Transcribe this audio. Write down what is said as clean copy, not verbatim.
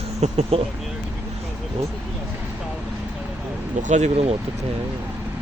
어? 너까지 그러면 어떡해.